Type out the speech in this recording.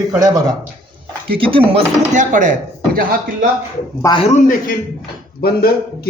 कड्या बघा की किती मजबूत ह्या कड्या आहेत. म्हणजे हा किल्ला बाहेरून देखील बंद.